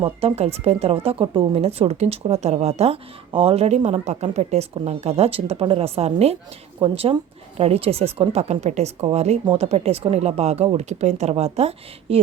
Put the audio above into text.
మొత్తం కలిసిపోయిన తర్వాత ఒక 2 మినిట్స్ ఉడికించుకున్న తర్వాత ఆల్రెడీ మనం పక్కన పెట్టేసుకున్నాం కదా చింతపండు రసాన్ని కొంచెం రెడీ చేసేసుకొని పక్కన పెట్టేసుకోవాలి. మూత పెట్టేసుకొని ఇలా బాగా ఉడికిపోయిన తర్వాత ఈ